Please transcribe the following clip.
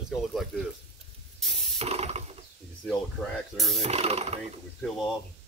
It's gonna look like this. You can see all the cracks and everything. See all the paint that we peel off.